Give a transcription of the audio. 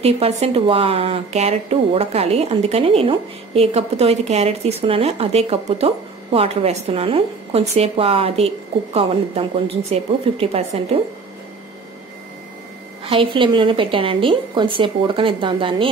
50% carrot ఉడకాలి. అందుకని నేను ఏ కప్పుతో అయితే క్యారెట్ తీసుకున్నానో అదే కప్పుతో వాటర్ వేస్తున్నాను. కొంచెంసేపు అది కుక్ అవనిద్దాం. కొంచెం సేపు 50% హై ఫ్లేమ్లోనే పెట్టానండి. కొంచెంసేపు ఉడకనిద్దాం దాన్ని.